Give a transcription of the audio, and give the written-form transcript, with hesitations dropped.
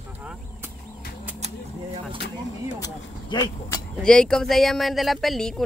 Ajá. Jacob. Jacob se llama el de la película.